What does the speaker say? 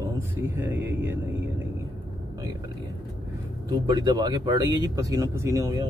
कौन सी है ये नहीं, ये नहीं है, ये वाली है। धूप बड़ी दबा के पड़ रही है जी, पसीना पसीने हो गया।